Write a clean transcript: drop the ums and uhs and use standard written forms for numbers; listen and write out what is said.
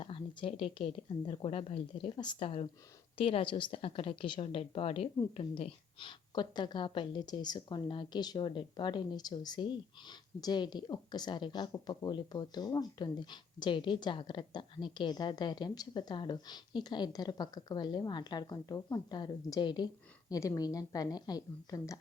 అని జేడీ, కేడీ అందరు కూడా బయలుదేరి వస్తారు. తీరా చూస్తే అక్కడ కిషోర్ డెడ్ బాడీ ఉంటుంది. కొత్తగా పెళ్లి చేసుకున్న కిషోర్ డెడ్ బాడీని చూసి జేడీ ఒక్కసారిగా కుప్పకూలిపోతూ ఉంటుంది. జేడీ జాగ్రత్త అని కేదార్ ధైర్యం చెబుతాడు. ఇక ఇద్దరు పక్కకు వెళ్ళి మాట్లాడుకుంటూ ఉంటారు. జేడీ ఇది మీనన్ పనే అయి ఉంటుందా?